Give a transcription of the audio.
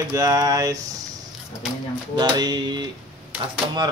Guys, Satunya nyangkut. Dari customer.